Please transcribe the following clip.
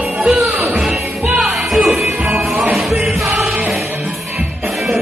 2, 1, 2, 3, 4.